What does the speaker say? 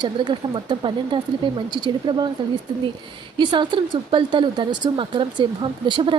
చంద్రగ్రహణం మొత్తం 12 రాశులపై మంచి చెడు ప్రభావం కలిగిస్తుంది. ఈ సంవత్సరం శుభ ఫలితాలు ధనుస్సు, మకరం, సింహం, వృషభ.